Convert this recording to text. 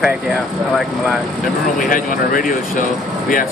Pacquiao. I like him a lot. I remember when we had you on our radio show, we asked.